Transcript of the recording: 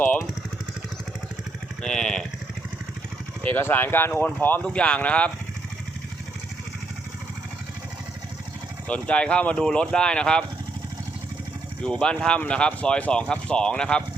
ผม นี่ เอกสารการโอนพร้อมทุกอย่างนะครับ สนใจเข้ามาดูรถได้นะครับ อยู่บ้านถ้ำนะครับ ซอย2/2นะครับ